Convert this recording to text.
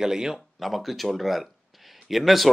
நமக்கு சொல்றார். என்ன?